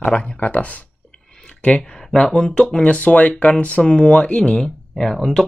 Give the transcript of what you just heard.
Arahnya ke atas. Oke. Nah, untuk menyesuaikan semua ini, ya, untuk